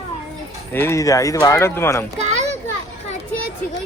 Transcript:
ఏది? ఇది వాడొద్దు మనం. కాదు, కట్ చేయొచ్చు.